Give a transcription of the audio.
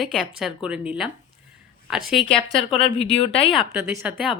Capture করে নিলাম। আর সেই ক্যাপচার করার ভিডিওটাই আপনাদের সাথে।